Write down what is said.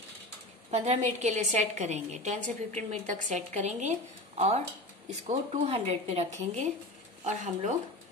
15 minute के लिए set करेंगे, 10 से 15 मिनट तक सेट करेंगे और इसको 200 पे रखेंगे और हम लोग।